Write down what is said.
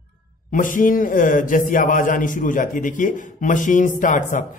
Machine जैसी आवाज आनी शुरू हो जाती है। देखिए machine starts up.